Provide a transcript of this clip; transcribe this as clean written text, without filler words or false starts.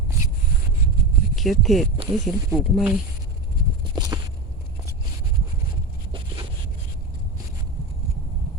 มะเขือเทศยายศิลป์ปลูกใหม่